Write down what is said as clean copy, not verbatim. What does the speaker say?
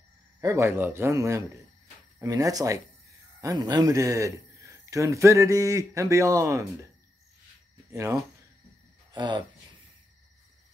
Everybody loves unlimited. I mean, that's like unlimited to infinity and beyond. You know?